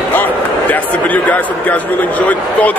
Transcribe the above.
That's the video, guys. Hope you guys really enjoyed. Follow.